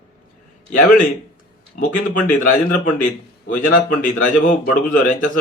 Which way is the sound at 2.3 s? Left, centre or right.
Left.